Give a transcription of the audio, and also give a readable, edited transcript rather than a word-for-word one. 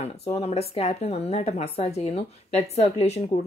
So നമ്മുടെ സ്കാൽപ്പിനെ നന്നായിട്ട് massage ചെയ്യുന്നു, ബ്ലഡ് സർക്കുലേഷൻ.